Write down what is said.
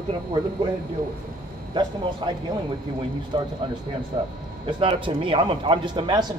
Looking up word. Let me go ahead and deal with it. That's the Most High dealing with you when you start to understand stuff. It's not up to me. I'm just a messenger.